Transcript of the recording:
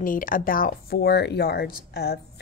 Need about 4 yards of